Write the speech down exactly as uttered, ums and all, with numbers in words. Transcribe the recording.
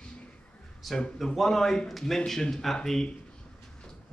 So the one I mentioned at the